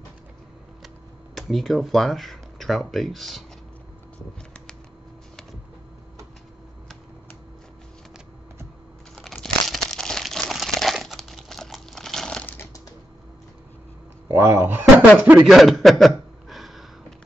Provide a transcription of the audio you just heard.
Nico Flash, Trout base. Wow, that's pretty good.